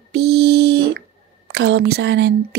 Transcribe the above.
Tapi kalau misalnya nanti